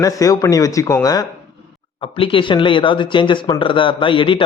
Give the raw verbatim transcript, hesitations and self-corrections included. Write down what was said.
Save பண்ணி வச்சுக்கோங்க. அப்ளிகேஷனில் ஏதாவது சேஞ்சஸ் பண்ணுறதா இருந்தால் எடிட்.